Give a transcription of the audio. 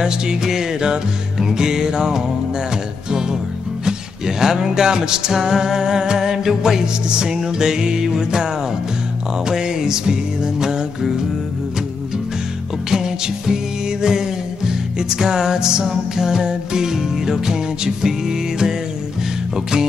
You get up and get on that floor. You haven't got much time to waste a single day without always feeling the groove. Oh, can't you feel it? It's got some kind of beat. Oh, can't you feel it? Oh, can't